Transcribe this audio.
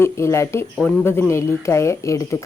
இல்லாட்டி 9 நெல்லிக்காயை எடுத்து.